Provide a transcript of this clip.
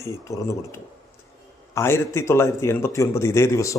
തുറന്നുകൊടുത്തു. 1989 ഇതേ ദിവസം.